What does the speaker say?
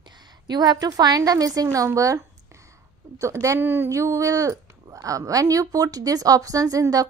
You have to find the missing number. So then you will, when you put these options in the